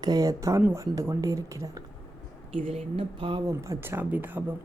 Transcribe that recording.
வாழ்ந்து கொண்டே இருக்கிறார். இதில் என்ன பாவம், பச்சாபிதாபம்?